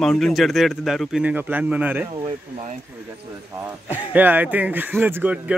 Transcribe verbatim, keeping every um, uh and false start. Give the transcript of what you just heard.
Mountain चढ़ते चढ़ते दारू पीने का प्लान बना रहे। Wait for mine till we get to the top. Yeah, I think let's go get.